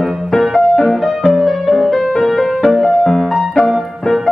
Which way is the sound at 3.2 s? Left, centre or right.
Centre.